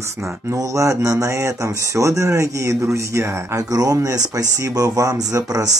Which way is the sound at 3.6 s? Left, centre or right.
Right.